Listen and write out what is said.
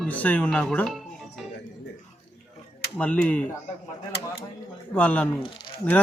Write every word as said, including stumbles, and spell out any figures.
Miss అయి ఉన్నా కూడా మళ్ళీ వాళ్ళను.